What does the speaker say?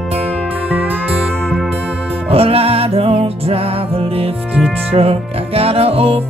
Well, I don't drive a lifted truck. I got a old